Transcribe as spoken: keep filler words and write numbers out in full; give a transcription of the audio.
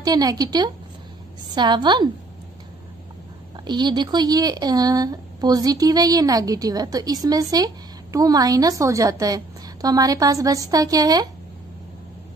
हैं negative seven. ये देखो ये पॉजिटिव है, ये नेगेटिव है, तो इसमें से टू माइनस हो जाता है, तो हमारे पास बचता क्या है?